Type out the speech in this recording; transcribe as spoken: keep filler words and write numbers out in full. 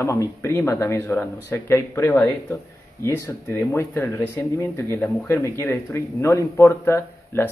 A mi prima también llorando, o sea que hay prueba de esto y eso te demuestra el resentimiento, que la mujer me quiere destruir, no le importa la